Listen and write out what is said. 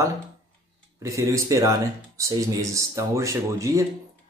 Preferiu esperar, né? 6 meses. Então hoje chegou o dia.